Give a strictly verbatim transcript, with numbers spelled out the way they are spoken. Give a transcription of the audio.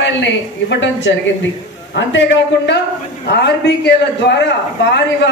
ఇవ్వటం జరిగింది. అంతేకాకుండా ఆర్బీకేల ద్వారా వారి.